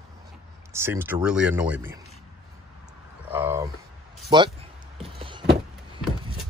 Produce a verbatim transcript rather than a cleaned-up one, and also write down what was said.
It seems to really annoy me. Um, but